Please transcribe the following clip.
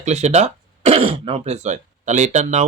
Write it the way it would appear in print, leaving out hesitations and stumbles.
সেটা noun phrase হয়। তাহলে এটার নাউন।